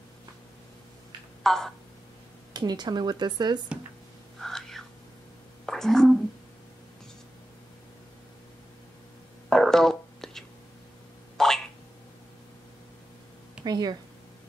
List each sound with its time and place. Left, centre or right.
1.4 s speech: centre
2.5 s speech: centre
4.4 s whispering: centre
5.7 s speech: centre
9.5 s a sound: centre
13.7 s speech: centre